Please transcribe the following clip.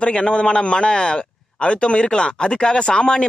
வரைக்கும் என்ன விதமான மன அழுத்தம் இருக்கலாம். அதுக்காக சாமானிய